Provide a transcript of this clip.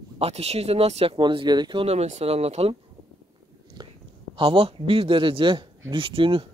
Ateşi de nasıl yakmanız gerekiyor onu hemen size anlatalım. Hava 1 derece düştüğünü